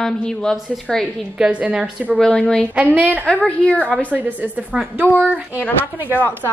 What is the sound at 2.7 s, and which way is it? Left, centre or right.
Speech, right.